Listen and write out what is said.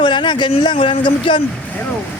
Wala na, ganun lang, wala nang gamot yun. Pero.